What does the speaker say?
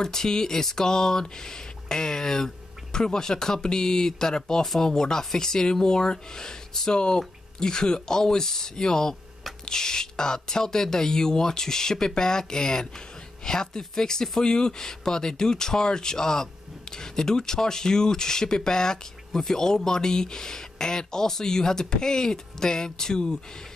Warranty is gone, and pretty much the company that I bought from will not fix it anymore. So you could always, you know, tell them that you want to ship it back and have to fix it for you, but they do charge you to ship it back with your own money, and also you have to pay them to